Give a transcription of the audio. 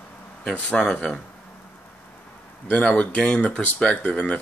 in front of him. Then I would gain the perspective and the